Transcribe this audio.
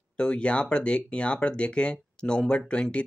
तो यहाँ पर देखें नवंबर 20।